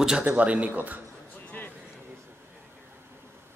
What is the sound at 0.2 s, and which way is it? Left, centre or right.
Speech, right.